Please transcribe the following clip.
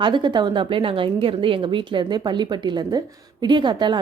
அதுக்கு தகுந்தாப்புலே நாங்கள் இங்கேருந்து எங்கள் வீட்டிலேருந்தே பள்ளிப்பட்டியிலேருந்து விடிய காத்தால.